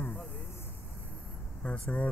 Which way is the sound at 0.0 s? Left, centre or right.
Left.